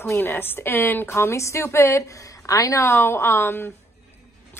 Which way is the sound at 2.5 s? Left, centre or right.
Left.